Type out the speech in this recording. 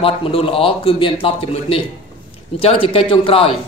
បទមនុស្សល្អគឺមាន10ចំណុចនេះ។ អញ្ចឹងជាកិច្ចចុងក្រោយ។